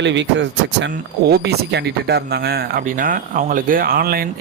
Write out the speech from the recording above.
Week section OBC கேண்டிடேட்டாக இருந்தாங்க அப்படின்னா அவங்களுக்கு ஆன்லைன்.